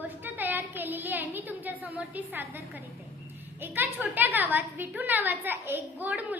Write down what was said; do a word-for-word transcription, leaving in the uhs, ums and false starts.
गोष्ट तयार केलेली आहे. मी तुमच्या समोर ती सादर करीत आहे. एका छोट्या गावात विठू नावाचा एक गोड मुलगा.